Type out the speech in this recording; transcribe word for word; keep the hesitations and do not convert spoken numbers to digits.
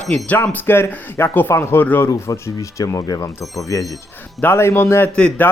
Jumpscare. Jako fan horrorów oczywiście mogę wam to powiedzieć. Dalej monety, dalej.